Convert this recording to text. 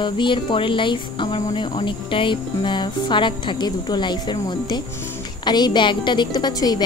বিয়ের পরের লাইফ আমার মনে হয় অনেকটাই ফারাক থাকে দুটো লাইফের মধ্যে। আর এই ব্যাগটা দেখতে পাচ্ছ, এই